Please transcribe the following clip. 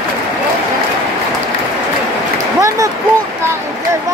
Mama puta.